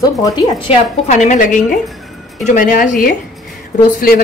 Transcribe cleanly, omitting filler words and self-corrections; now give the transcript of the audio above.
तो बहुत ही अच्छे आपको खाने में लगेंगे। जो मैंने आज ये रोज़ फ्लेवर।